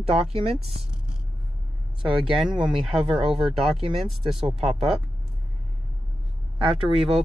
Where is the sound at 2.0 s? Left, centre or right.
Centre.